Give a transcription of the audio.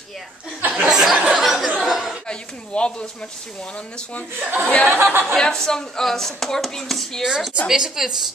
Yeah. You can wobble as much as you want on this one. We have some support beams here. Basically, it's